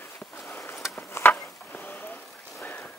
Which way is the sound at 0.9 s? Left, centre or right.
Left.